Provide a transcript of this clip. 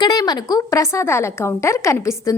ఇక్కడే మనకు ప్రసాదాల కౌంటర్ కనిపిస్తుంది.